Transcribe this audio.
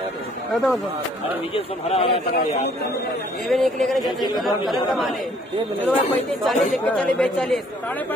ये भी निकलेगा नहीं, कलर का माल है। चलो भाई, 35, 40, 41, 42।